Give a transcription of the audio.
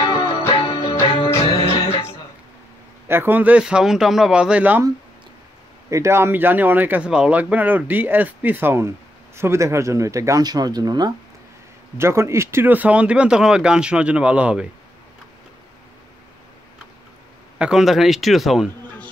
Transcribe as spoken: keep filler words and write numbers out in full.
এখন যে সাউন্ডটা আমরা বাজাইলাম, এটা আমি জানি অনেক কাছে ভালো লাগবে না, এটা ডিএসপি সাউন্ড, ছবি দেখার জন্য, এটা গান শোনার জন্য না। যখন স্টিরিও সাউন্ড দিবেন তখন আবার গান শোনার জন্য ভালো হবে। এখন দেখেন স্টিরিও সাউন্ড।